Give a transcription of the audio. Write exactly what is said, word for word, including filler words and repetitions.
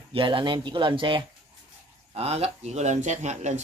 Về là anh em chỉ có lên xe. Đó, gấp chỉ có lên xe lên.